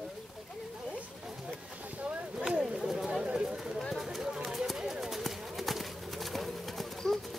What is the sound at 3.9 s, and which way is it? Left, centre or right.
Run, centre.